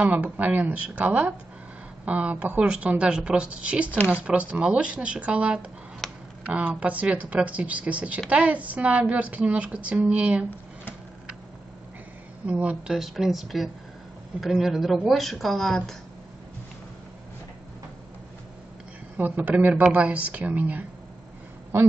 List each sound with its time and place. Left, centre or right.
0.0 s a woman's voice: centre
6.0 s a sound: centre
6.4 s a woman's voice: centre
12.4 s a woman's voice: centre
12.9 s speech: centre
19.1 s speech: right